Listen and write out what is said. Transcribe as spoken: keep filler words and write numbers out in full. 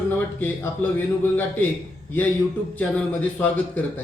नवटके आपलं वेणुगंगा टेक या यूट्यूब चॅनलमध्ये स्वागत करत आहे.